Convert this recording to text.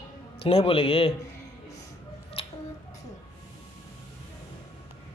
नहीं बोलेगी?